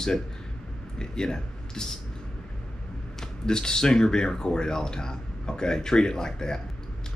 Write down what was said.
Said, you know, just assume you're being recorded all the time. Okay, treat it like that.